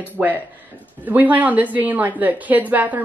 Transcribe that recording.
It's wet. We plan on this being like the kids' bathroom.